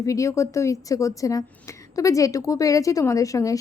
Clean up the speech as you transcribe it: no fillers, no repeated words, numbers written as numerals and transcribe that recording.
Video করতেও ইচ্ছে করছে না। তবে যেটুকু পেরেছি তোমাদের সঙ্গে।